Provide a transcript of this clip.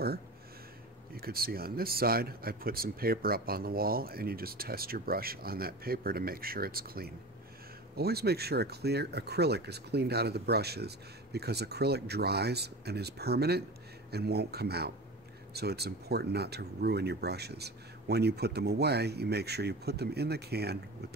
You could see on this side, I put some paper up on the wall, and you just test your brush on that paper to make sure it's clean. Always make sure a clear acrylic is cleaned out of the brushes, because acrylic dries and is permanent and won't come out. So it's important not to ruin your brushes. When you put them away, you make sure you put them in the can with